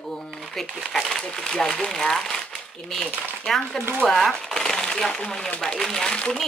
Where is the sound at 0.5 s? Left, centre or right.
Centre.